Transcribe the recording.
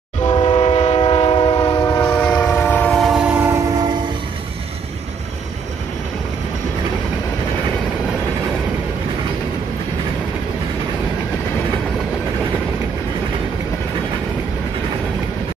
(no speech)